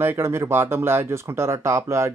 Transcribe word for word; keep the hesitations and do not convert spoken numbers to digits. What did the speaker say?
ఇక్కడ మీరు బాటంలో యాడ్ చేసుకుంటారా, టాప్లో యాడ్.